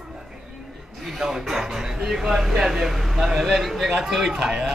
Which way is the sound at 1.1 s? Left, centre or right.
Centre.